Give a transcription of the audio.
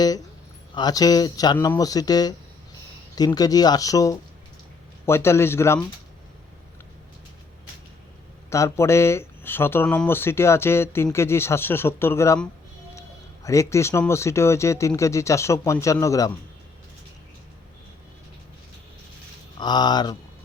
আছে 4 নম্বর সিটে 3 কেজি 845 গ্রাম। তারপরে 17 নম্বর সিটে আছে 3 কেজি 770 গ্রাম। আর 31 নম্বর সিটে হয়েছে 3 কেজি 455 গ্রাম। আর।